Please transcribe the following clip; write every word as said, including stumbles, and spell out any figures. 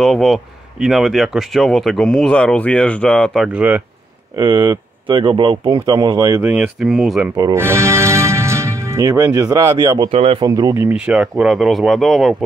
I nawet jakościowo tego muza rozjeżdża, także yy, tego Blaupunkta można jedynie z tym muzem porównać. Niech będzie z radia, bo telefon drugi mi się akurat rozładował.